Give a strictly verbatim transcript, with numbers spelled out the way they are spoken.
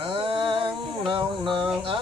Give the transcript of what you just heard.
Nong nong.